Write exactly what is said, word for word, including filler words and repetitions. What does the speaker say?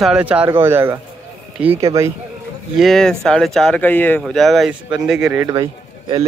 साढ़े चार का हो जाएगा। ठीक है भाई, ये साढ़े चार का ये हो जाएगा इस बंदे के रेट भाई। पहले।